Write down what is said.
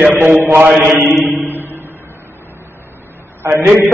ပုပ်ပွားတွေ အနိစ္စ။